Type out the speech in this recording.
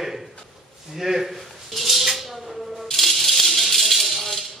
Jep.